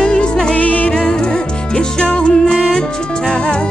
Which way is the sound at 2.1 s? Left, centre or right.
Left.